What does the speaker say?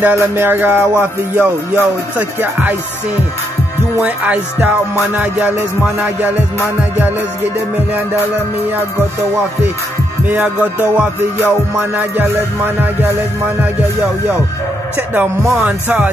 Dollar, me I got waffy, yo, yo, took your icing. You ain't iced out, man, I got man, I got man, I got let's get the $1 million, me I got the waffy. Me I got the waffy, yo, man, I got man, I got man, I got yo, yo. Check the montage.